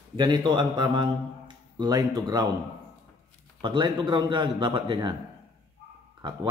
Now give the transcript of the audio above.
Ganito ang tamang line to ground. Pag line to ground ka, dapat ganyan. Hot.